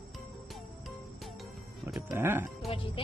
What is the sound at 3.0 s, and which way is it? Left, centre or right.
Music, left.